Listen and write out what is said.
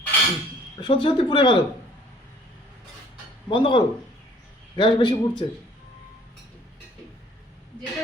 সত্যি সত্যি পুড়ে গেল। বন্ধ করো, গ্যাস বেশি পুড়ছে। যেটা।